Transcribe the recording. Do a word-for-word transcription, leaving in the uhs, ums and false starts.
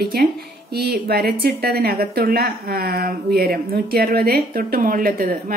ഈ വരച്ചിട്ടതിനകത്തുള്ള ഉയരം നൂറ്റി അറുപത് തൊട്ട് മുകളിലെത്തത്.